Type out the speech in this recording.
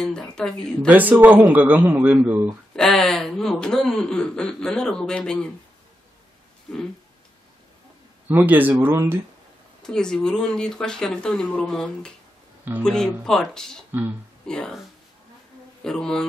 Utavi. Mbese wahungaga nk'umubembe wowe? Eh, nari umubembe nyine. Mugeze i Burundi? Tugeze i Burundi, twashikana bita ni mu Rumonge, kuri port ya Rumonge.